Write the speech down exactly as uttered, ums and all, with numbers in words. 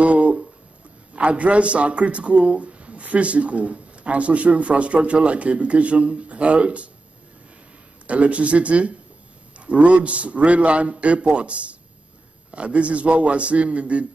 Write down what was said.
To address our critical physical and social infrastructure like education, health, electricity, roads, rail line, airports. Uh, this is what we are seeing in the